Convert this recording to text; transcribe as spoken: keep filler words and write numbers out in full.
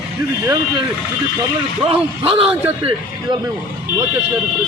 ఇది ఏమిటి? ఇది ప్రజలకు ద్రోహం కాదా అని చెప్పి ఇవాళ మేము లోకేష్ గారిని.